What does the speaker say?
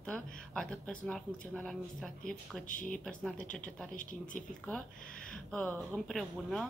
Atât personal funcțional administrativ, cât și personal de cercetare științifică, împreună.